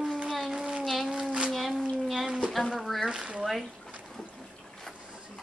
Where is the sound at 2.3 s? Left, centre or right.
Right.